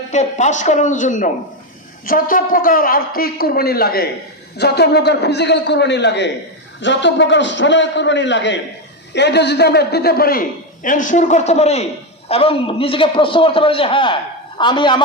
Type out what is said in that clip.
পাশ করানোর জন্য যত প্রকার আর্থিক কোরবানি লাগে, যত প্রকার ফিজিক্যাল কোরবানি লাগে, যত প্রকার সময় কোরবানি লাগে, এটা যদি আমরা দিতে পারি, এনশিওর করতে পারি এবং নিজেকে প্রশ্ন করতে পারি যে হ্যাঁ, আমি আমার।